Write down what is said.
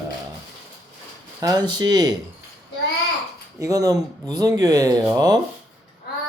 하은 씨, 네. 이거는 무슨 교회예요? 아,